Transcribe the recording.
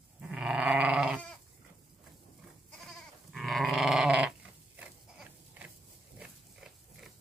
(no speech)